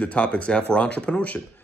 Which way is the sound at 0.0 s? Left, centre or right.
Left.